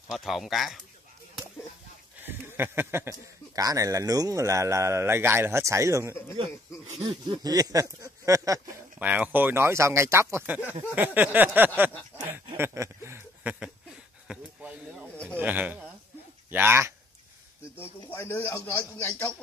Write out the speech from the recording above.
Hết hồn cá. Cá này là nướng là lai gai là hết sảy luôn. Mà hôi nói sao ngay chóc. Dạ. Thì tôi cũng khoai nướng, ông nói cũng ngay chóc.